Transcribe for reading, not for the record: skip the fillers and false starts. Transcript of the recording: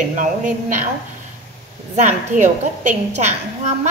Máu lên não, giảm thiểu các tình trạng hoa mắt.